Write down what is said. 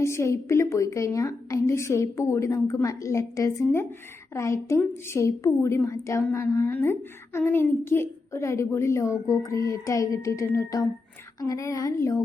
ഷേപ്പിൽ പോയി കഴിഞ്ഞാൽ അതിന്റെ ഷേപ്പ് കൂടി നമുക്ക് ലെറ്റേഴ്സിന്റെ റൈറ്റിംഗ് ഷേപ്പ് കൂടി മാറ്റാവുന്നതാണ്. അങ്ങനെ എനിക്ക് ഒരു അടിപൊളി ലോഗോ ക്രിയേറ്റായി കിട്ടിയിട്ടുണ്ട് കേട്ടോ. അങ്ങനെ ഞാൻ ലോഗോ.